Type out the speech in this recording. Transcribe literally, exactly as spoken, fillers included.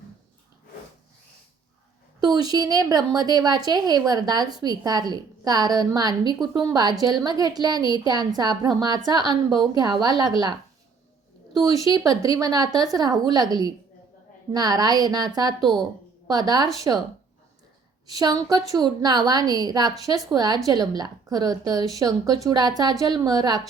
तुळशीने ब्रह्मदेवाचे हे वरदान स्वीकारले, कारण मानवी कुटुंबात जन्म घेतल्याने त्यांचा भ्रमाचा अनुभव घ्यावा लागला. तुळशी बद्रीवनातच राहू लागली. नारायणाचा तो पार्षद शंखचूड नावाने राक्षसकुळात जन्मला. खरं तर शंखचूडाचा जन्म राक्षस.